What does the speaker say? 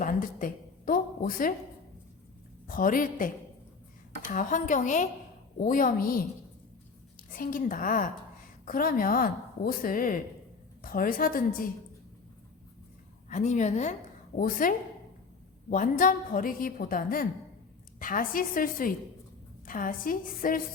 만들 때, 또 옷을 버릴 때 다 환경에 오염이 생긴다. 그러면 옷을 덜 사든지 아니면은 옷을 완전 버리기보다는 다시 쓸 수.